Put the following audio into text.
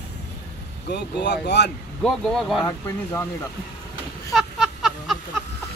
Go Goa gone. Go Goa gone. Back pain is on.